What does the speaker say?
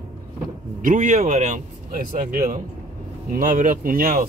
Другия вариант, сега гледам, най-вероятно няма да